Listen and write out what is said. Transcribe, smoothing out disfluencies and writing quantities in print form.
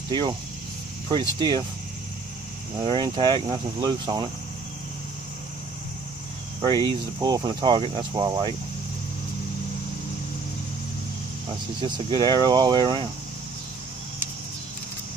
Still pretty stiff. They're intact, nothing's loose on it. Very easy to pull from the target, that's what I like. This is just a good arrow all the way around.